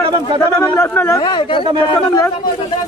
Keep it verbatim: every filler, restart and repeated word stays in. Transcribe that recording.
Ma'am left में left, ma'am left.